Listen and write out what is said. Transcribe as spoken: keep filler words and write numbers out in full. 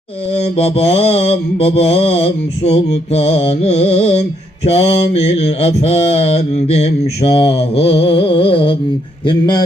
Babam babam sultanım, Kamil efendim şahım, himmet.